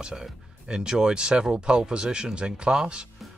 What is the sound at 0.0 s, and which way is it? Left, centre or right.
Speech, centre.